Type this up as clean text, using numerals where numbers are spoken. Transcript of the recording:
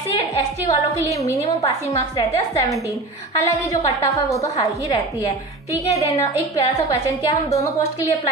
SC and ST वालों के लिए minimum passing marks रहते हैं 17। हालांकि जो कट ऑफ है वो तो हाई ही रहती है, ठीक है। Then एक प्यारा सा क्वेश्चन, क्या हम दोनों पोस्ट के लिए अप्लाई